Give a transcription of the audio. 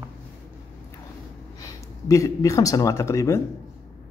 بخمس أنواع تقريبا.